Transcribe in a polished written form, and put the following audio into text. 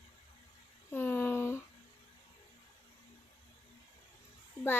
Bye.